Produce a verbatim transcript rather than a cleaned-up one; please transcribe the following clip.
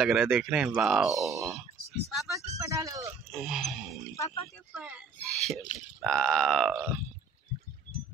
लग रहा है, देख रहे हैं, वाह। पापा के ऊपर डालो, पापा के ऊपर। वाह।